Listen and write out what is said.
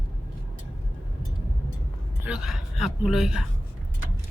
นะคะหักหมดเลยค่ะ